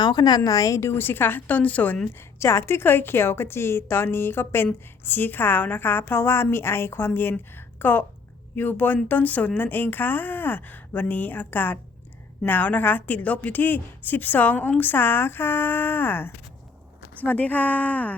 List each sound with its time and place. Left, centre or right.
0.3 s speech: left
0.8 s a woman's voice: left
2.1 s a woman's voice: left